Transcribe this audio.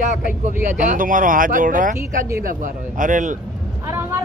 कहीं को भी आ जा, हम तुम्हारो हाथ जोड़ रहा है। टीका नहीं लगवा रहे। अरे।